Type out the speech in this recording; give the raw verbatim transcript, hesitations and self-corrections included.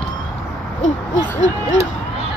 Ih, ih, ih, ih.